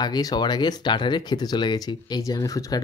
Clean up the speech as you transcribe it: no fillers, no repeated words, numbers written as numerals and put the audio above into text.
সবার আগে স্টার্টারে খেতে চলে গেছি। এই যে আমি ফুচকাটা।